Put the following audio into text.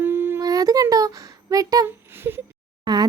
അത് കണ്ടോ വെട്ടം. ആ.